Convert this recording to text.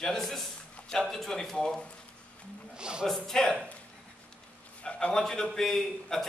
Genesis chapter 24, verse 10. I want you to pay attention.